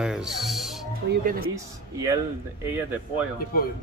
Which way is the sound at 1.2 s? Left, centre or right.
Right.